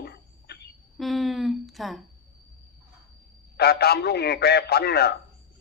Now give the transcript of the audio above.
อืม ค่ะ ถ้าตามลุงแปลฝันน่ะ